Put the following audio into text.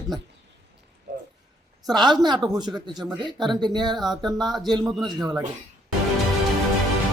नाही सर, आज नाही अटक होऊ शकत त्याच्यामध्ये, कारण ते त्यांना जेलमधूनच घ्यावं लागेल.